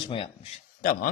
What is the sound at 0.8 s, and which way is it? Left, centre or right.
Speech, left.